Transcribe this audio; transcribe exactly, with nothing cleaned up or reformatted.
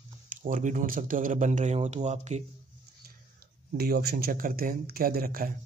और भी ढूंढ सकते हो अगर बन रहे हो तो आपके। D option check करते हैं क्या दे रखा है।